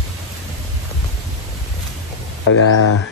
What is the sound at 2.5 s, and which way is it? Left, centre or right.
Speech, left.